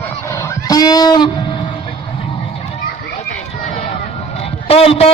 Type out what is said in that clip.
Tim Pantai.